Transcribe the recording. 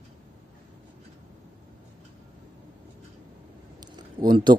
Untuk